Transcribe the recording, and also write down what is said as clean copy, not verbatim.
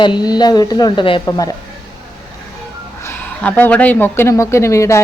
എല്ലാ വീട്ടിലും ഉണ്ട് വേപ്പമരം. അപ്പോൾ ഇവിടെ ഈ മൊക്കിന് മൊക്കിന് വീടായ.